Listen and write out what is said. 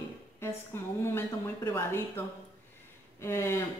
Es como un momento muy privadito.